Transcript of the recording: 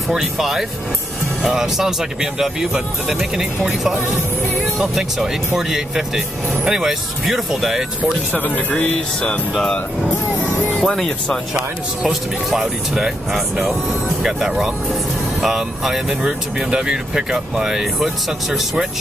45. Sounds like a BMW, but did they make an 845? I don't think so. 840, 850. Anyways, beautiful day. It's 47 degrees and plenty of sunshine. It's supposed to be cloudy today. No, got that wrong. I am en route to BMW to pick up my hood sensor switch.